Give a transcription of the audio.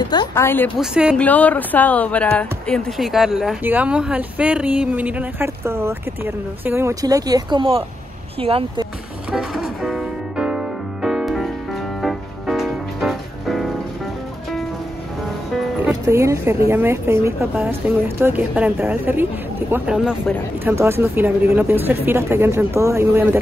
Ay, le puse un globo rosado para identificarla. Llegamos al ferry, me vinieron a dejar todos, qué tiernos. Tengo mi mochila que es como gigante. Estoy en el ferry, ya me despedí de mis papás. Tengo esto que es para entrar al ferry. Estoy como esperando afuera. Están todos haciendo fila, pero yo no pienso hacer fila hasta que entren todos. Ahí me voy a meter.